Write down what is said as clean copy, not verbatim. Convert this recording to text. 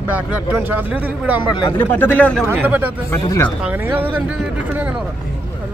ബാക്കിൽ ഒറ്റ മനുഷ്യൻ അതിൽ വിടാൻ പാടില്ല. അതിന് പറ്റത്തില്ല. അതെന്താ പറ്റാത്ത? പറ്റത്തില്ല. അങ്ങനെയെങ്കിൽ അത് തന്റെ ഇഷ്ടം അങ്ങനെ പറയാം.